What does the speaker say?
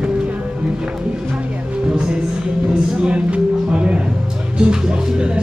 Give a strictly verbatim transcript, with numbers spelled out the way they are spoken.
Prosesi peresmian pameran Jogja.